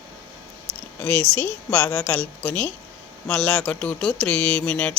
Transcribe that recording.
వేసి బాగా కలుపుకొని మళ్ళీ ఒక 2 to 3 minutes.